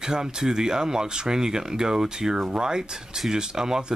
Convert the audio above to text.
Come to the unlock screen, you can go to your right to just unlock the